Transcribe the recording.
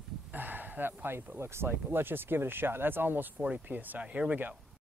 That pipe, it looks like, but let's just give it a shot. That's almost 40 PSI. Here we go.